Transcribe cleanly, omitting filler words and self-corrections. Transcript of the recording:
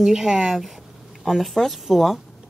You have on the first floor,